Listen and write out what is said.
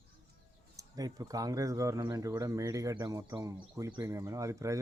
అంటే ఇప్పుడు కాంగ్రెస్ గవర్నమెంట్ కూడా మేడిగడ్డ మొత్తం కూలిపోయింది కదా మేడం, అది.